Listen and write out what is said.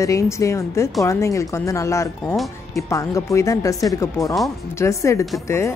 ரேஞ்ச்லேயே வந்து குழந்தைங்களுக்கு வந்து நல்லாயிருக்கும். இப்போ அங்கே போய் தான் ட்ரெஸ் எடுக்க போகிறோம். ட்ரெஸ் எடுத்துட்டு.